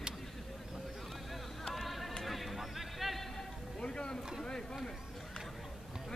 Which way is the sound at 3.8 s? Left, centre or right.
Left.